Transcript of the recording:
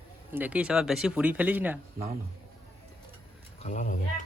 দেখিস আবার বেশি পুরি ফেলিস না। না না, কালার হবে।